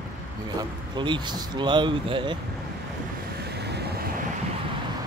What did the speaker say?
We have Police Slow there.